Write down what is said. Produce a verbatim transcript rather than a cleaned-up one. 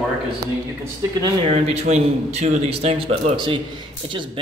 Work is you can stick it in there in between two of these things, but look, see, it just